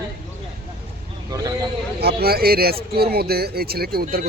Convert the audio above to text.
দরকার। আপনার এই রেস্কিউর মধ্যে এই ছেলেকে উদ্ধার।